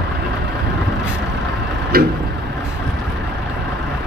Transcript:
(no speech)